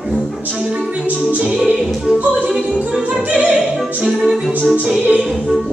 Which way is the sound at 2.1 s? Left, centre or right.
Right.